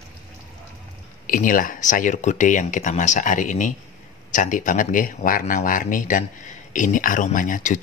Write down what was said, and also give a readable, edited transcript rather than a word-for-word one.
Inilah sayur gode yang kita masak hari ini. Cantik banget nggih, warna-warni dan ini aromanya.